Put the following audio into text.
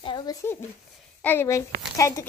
That almost hit me. Anyway, time to